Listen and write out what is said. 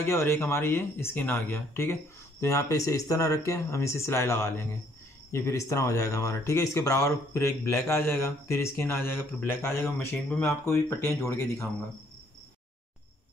गया और एक हमारी ये स्किन आ गया, ठीक है। तो यहाँ पे इसे इस तरह रख के हम इसे सिलाई लगा लेंगे, ये फिर इस तरह हो जाएगा हमारा, ठीक है। इसके बराबर फिर एक ब्लैक आ जाएगा, फिर स्किन आ जाएगा, फिर ब्लैक आ जाएगा। मशीन पे मैं आपको भी पट्टियाँ जोड़ के दिखाऊंगा।